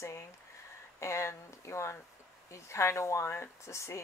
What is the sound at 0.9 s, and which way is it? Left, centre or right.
Speech, left.